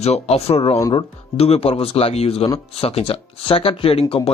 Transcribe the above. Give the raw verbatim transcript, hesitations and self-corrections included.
जो off road र on road दुवै पर्पजको लागि युज गर्न सकिन्छ। साका ट्रेडिङ कम्पनी।